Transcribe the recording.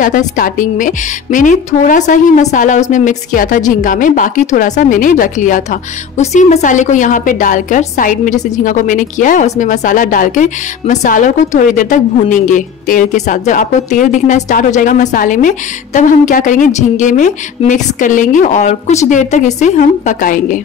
था स्टार्टिंग में मैंने थोड़ा सा ही मसाला उसमें मिक्स किया था झींगा में, बाकी थोड़ा सा मैंने रख लिया था। उसी मसाले को यहाँ पे डालकर साइड में जैसे झींगा को मैंने किया है उसमें मसाला डालकर मसालों को थोड़ी देर तक भूनेंगे तेल के साथ। जब आपको तेल दिखना स्टार्ट हो जाएगा मसाले में, तब हम क्या करेंगे, झींगे में मिक्स कर लेंगे और कुछ देर तक इसे हम पकाएंगे।